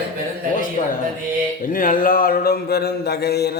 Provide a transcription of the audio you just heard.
பெருந்தகை இருந்ததே. எண்ணி நல்லாளுடன் பெருந்தகை.